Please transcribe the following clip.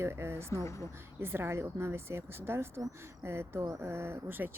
Знову Ізраїль обновиться як государство, то вже.